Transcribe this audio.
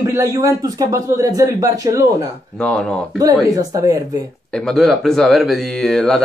La Juventus che ha battuto 3-0 il Barcellona. No, no. Dove l'hai presa sta verve? Ma dove l'ha presa la verve di la?